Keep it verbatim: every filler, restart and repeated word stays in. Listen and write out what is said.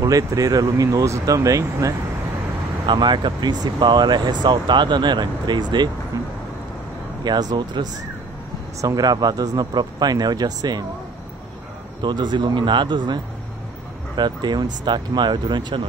O letreiro é luminoso também, né? A marca principal ela é ressaltada, né? Ela é em três D. E as outras são gravadas no próprio painel de A C M. Todas iluminadas, né? Pra ter um destaque maior durante a noite.